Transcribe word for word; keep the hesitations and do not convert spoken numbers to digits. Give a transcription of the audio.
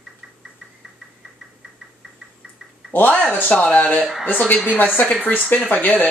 Well, I have a shot at it. This will be my second free spin if I get it.